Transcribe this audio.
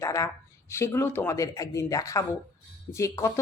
তারা, সেগুলো তোমাদের একদিন দেখাবো যে কত।